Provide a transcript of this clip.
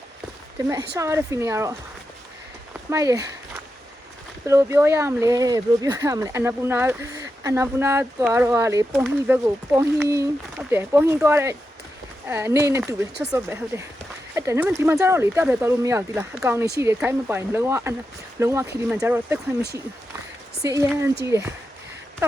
ဒါပေမဲ့ရှောက်ရတဲ့ feeling ကတော့မိုက်တယ်ဘယ်လိုပြောရမလဲဘယ်လိုပြောရမလဲအနပူနာအနပူနာသွားတော့လေပုံဟီဘက်ကိုပုံဟီဟုတ်တယ်ပုံဟီသွားတဲ့အဲနေနဲ့တူတယ်ချွတ်စွတ်ပဲဟုတ်တယ်အဲ့ဒါနဲ့ဒီမှာကျတော့လေတက်ပဲသွားလို့မရဘူးဒီလားအကောင်နေရှိတယ်ဂိုက်မပိုင်လုံးဝလုံးဝခီလီမန်ဂျာတော့တက်ခွင့်မရှိဘူးဈေးအရမ်းကြီးတယ်။